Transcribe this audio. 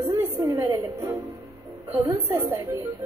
İsmini verelim. Kalın sesler diyelim.